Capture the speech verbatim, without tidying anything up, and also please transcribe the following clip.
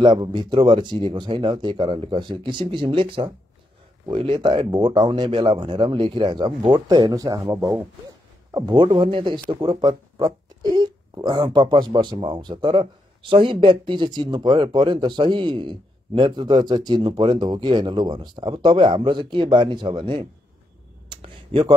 अब भित्रबाट चिनेको छैन, त्यही कारणले कसरी किसिम किसिम लेख्छ। कोहीले त भोट आउने बेला भनेर पनि लेखिरहेको छ। अब भोट त हेर्नुहोस् है आमा बाउ, अब भोट भन्ने त यस्तो कुरो प्रत्येक पाँच वर्षमा आउँछ, तर सही व्यक्ति चाहिँ चिन्नु पर्यो पर्यो नि त, सही नेतृत्व चाहिँ चिन्नु पर्यो नि त, हो कि होइन लु भन्नुहोस् त। अब तपाईँ हाम्रो चाहिँ के बानी छ भने यो।